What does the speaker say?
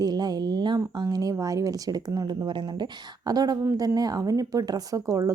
എല്ലാം അങ്ങനെ വാരി വലിച്ചെടുക്കുന്നുണ്ടെന്ന് പറയുന്നുണ്ട്. അതോടൊപ്പം തന്നെ അവനിപ്പോൾ ഡ്രസ്സൊക്കെ ഉള്ളത്.